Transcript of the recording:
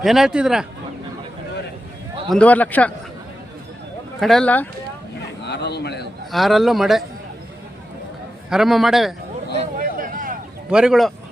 ಏನು ಹೇಳ್ತಿದ್ರ? 1.5 ಲಕ್ಷ. ಕಡೆ ಎಲ್ಲ? ಆರಲ್ಲು ಮಡೆ. ಆರಲ್ಲು ಮಡೆ. ಆರಾಮ ಮಾಡವೆ ಬೋರಿಗಳು.